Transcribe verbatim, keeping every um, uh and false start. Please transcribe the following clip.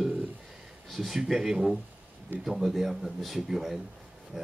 Ce super-héros des temps modernes, Monsieur Burel.